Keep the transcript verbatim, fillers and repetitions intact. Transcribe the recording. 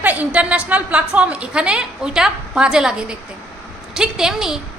একটা international platform, এখানে ওইটা বাজে লাগে দেখতে। ঠিক তেমনি।